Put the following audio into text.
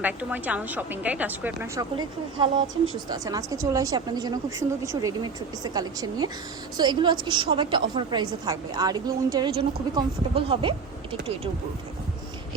Back to my channel Shopping Guide. আশা করি আপনারা সকলেই খুব ভালো আছেন, সুস্থ আছেন। আজকে চলে আসি আপনাদের জন্য খুব সুন্দর কিছু রেডিমেড থ্রি পিসের কালেকশন নিয়ে। সো এগুলো আজকে সব একটা অফার প্রাইসে থাকবে, আর এগুলো উইন্টারের জন্য খুবই কমফোর্টেবল হবে। এটা একটু এটার উপর উঠে দাও।